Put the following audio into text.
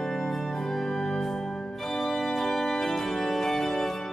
(no speech)